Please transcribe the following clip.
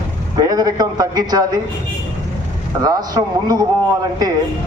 పేదరికం తగ్గించాలి, రాష్ట్రం ముందుకు పోవాలంటే.